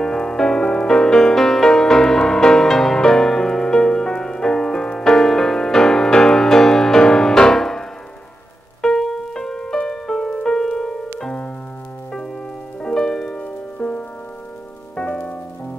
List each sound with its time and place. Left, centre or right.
0.0 s music: centre
8.8 s music: centre
12.8 s music: centre
13.4 s music: left
15.0 s music: left